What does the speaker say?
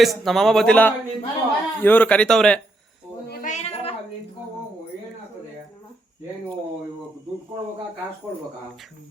ನಮ್ಮಮ್ಮ ಗೊತ್ತಿಲ್ಲ, ಇವರು ಕರಿತಾವ್ರೆ. ನಿಂತ್ಕೊ ಹೋಗು, ಏನಾಗ್ತದೆ? ಏನು ಇವಾಗ ದುಡ್ಡು ಕೊಡ್ಬೇಕಾ, ಕಾಸು ಕೊಡ್ಬೇಕಾ?